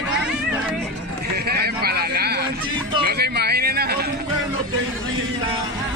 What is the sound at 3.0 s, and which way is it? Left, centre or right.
A man's voice, right.